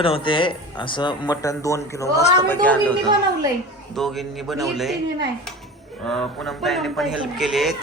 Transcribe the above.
बनवते असं mutton 2 kilo मस्त पैकी आणलं होतं. बनवलंय. दोघींनी बनवलंय. एकटीने नाही. पूनम ताईंनी पण हेल्प केली.